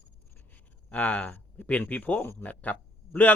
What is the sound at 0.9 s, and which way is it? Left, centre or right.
A man's voice, left.